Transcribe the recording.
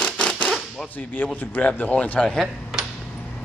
So you'll be able to grab the whole entire head.